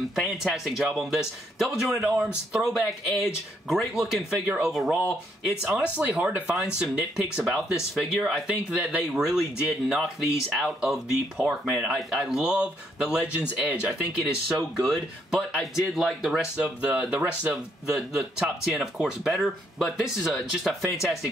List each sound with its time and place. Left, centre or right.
0.2 s speech: centre
2.6 s speech: centre
5.8 s speech: centre
6.5 s speech: centre
17.5 s speech: centre